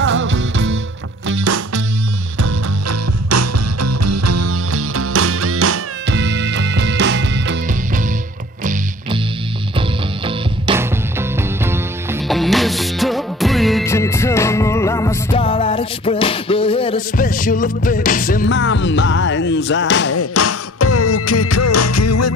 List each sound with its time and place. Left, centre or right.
0.0 s music: right
1.3 s music: right
9.8 s music: centre; by 20.1 s left
20.1 s music: left